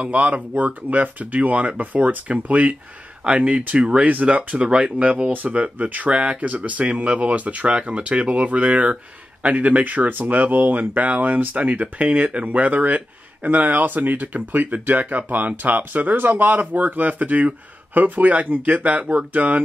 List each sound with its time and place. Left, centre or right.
0.0 s speech: right